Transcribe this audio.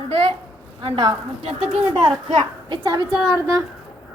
എന്നിട്ട് കണ്ടോ, മുറ്റത്തേക്ക് ഇങ്ങോട്ട് ഇറക്കുക. പിച്ചാ പിച്ചാ നടന്ന.